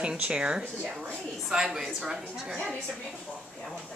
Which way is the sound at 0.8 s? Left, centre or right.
Centre.